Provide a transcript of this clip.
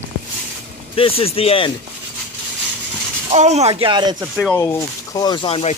This is the end. Oh my God, it's a big old clothesline right